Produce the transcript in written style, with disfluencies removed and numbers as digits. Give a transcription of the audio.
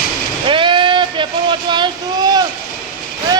એ paper વાંચવા આવ્યો તું? એ.